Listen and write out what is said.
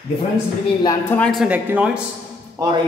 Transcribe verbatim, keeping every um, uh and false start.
Difference between lanthanides and actinoids, or